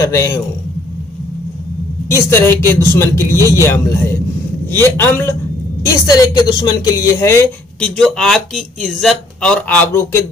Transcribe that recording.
कर रहे हो, इस तरह के दुश्मन के लिए ये अमल है। ये अमल इस तरह के दुश्मन के लिए है कि जो आपकी इज्जत और आबरू के।